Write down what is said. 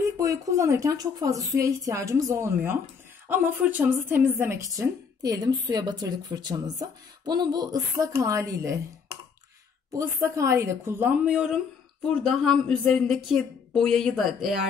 Akrilik boya kullanırken çok fazla suya ihtiyacımız olmuyor. Ama fırçamızı temizlemek için diyelim suya batırdık fırçamızı. Bunu bu ıslak haliyle kullanmıyorum. Burada hem üzerindeki boyayı da eğer